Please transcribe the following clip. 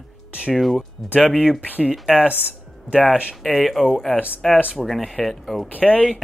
to WPS-AOSS. We're gonna hit OK.